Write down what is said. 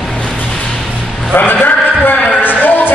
From the Dartmouth Whalers,